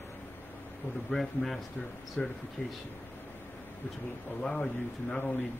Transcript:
For the Breathmaster certification, which will allow you to not only